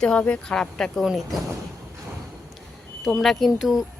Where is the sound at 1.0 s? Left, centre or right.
Centre.